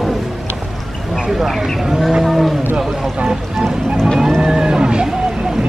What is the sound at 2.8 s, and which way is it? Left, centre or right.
Cattle, centre.